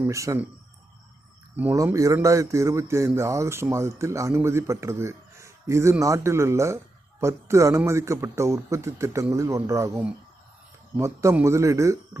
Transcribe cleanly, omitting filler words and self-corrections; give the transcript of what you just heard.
Mission மூலம் 2025 August மாதத்தில் அனுமதி பெற்றது. இது நாட்டிலுள்ள 10 அனுமதிக்கப்பட்ட உற்பத்தி திட்டங்களில் ஒன்றாகும். மொத்த முதலீடு.